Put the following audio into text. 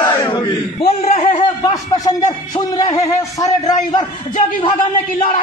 बोल रहे हैं बस पैसेंजर, सुन रहे हैं सारे ड्राइवर, जोगी भगाने की लड़ाई।